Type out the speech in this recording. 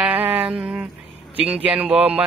今天我们。